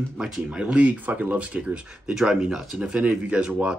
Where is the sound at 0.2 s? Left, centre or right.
Centre.